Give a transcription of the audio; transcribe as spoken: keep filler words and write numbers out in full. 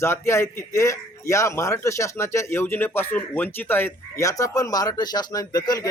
जाती आहेत की ते या महाराष्ट्र शासनाच्या योजनेपासून वंचित आहेत, याचा पण महाराष्ट्र शासनाने दखल घ्यावी.